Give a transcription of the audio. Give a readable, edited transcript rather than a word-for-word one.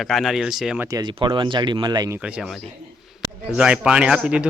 આ નારિયેળ છે, એમાંથી હજી ફોડવાની ચાકડી મલાઈ નીકળશે એમાંથી. જો અહીં પાણી આપી દીધું.